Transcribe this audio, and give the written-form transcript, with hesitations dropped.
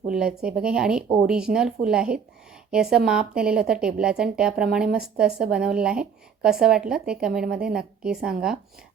फुलाचे बघा हे आणि ओरिजिनल फुलं आहेत. हे असं माप दिलेलं होतं टेबलाचं आणि त्याप्रमाणे मस्त असं बनवलेलं आहे. कसं वाटलं ते कमेंटमध्ये नक्की सांगा.